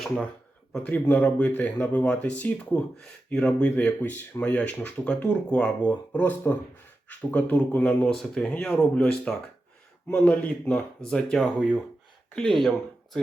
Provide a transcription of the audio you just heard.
Потрібно робити, набивати сітку і робити якусь маячну штукатурку або просто штукатурку наносити. Я роблю ось так. Монолітно затягую клеєм.